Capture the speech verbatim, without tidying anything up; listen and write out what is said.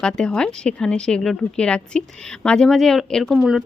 হয়, সেখানে সেগুলো ঢুকিয়ে রাখছি। মাঝে মাঝে এরকম উলট।